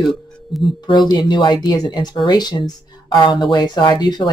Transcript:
Brilliant new ideas and inspirations are on the way. So I do feel like